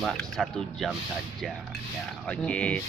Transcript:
1 jam saja ya. Oke.